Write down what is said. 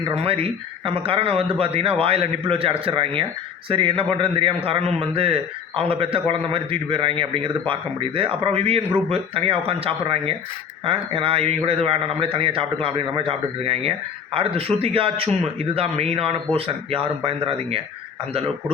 மாதிரி நம்ம கரனை வந்து பார்த்தீங்கன்னா வாயில் நிப்பில் வச்சு அடைச்சிட்றாங்க. சரி, என்ன பண்ணுறதுன்னு தெரியாமல் கரனும் வந்து அவங்க பெற்ற குழந்த மாதிரி தூக்கிட்டு போயிடுறாங்க அப்படிங்கிறது பார்க்க முடியுது. அப்புறம் விவியன் குரூப்பு தனியாக உட்காந்து சாப்பிட்றாங்க. ஏன்னா இவங்க கூட எதுவும் வேண்டாம், நம்மளே தனியாக சாப்பிட்டுக்கலாம் அப்படின்ற மாதிரி சாப்பிட்டுட்டு இருக்காங்க. அடுத்து ஸ்ருதிகா சும், இதுதான் மெயினான போர்ஷன், யாரும் பயந்துடாதீங்க, அந்தளவுக்கு.